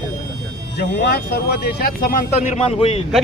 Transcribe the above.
जेव्हा सर्व देशात समानता निर्माण होईल.